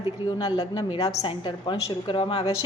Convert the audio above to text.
દીકરીઓના લગ્ન મેળાપ સેન્ટર પણ શરૂ કરવામાં આવ્યા છે.